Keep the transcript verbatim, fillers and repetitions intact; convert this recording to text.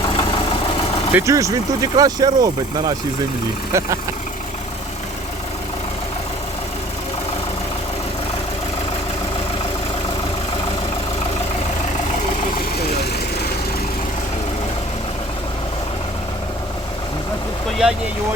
Ти чуєш, він тут і краще робить на нашій землі. За состояние його.